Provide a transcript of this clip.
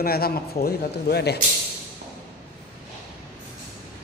Này ra mặt phố thì nó tương đối là đẹp.